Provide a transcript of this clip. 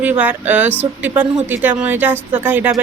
रविवार सुट्टी पण होती, त्यामुळे जास्त काही डब्यात.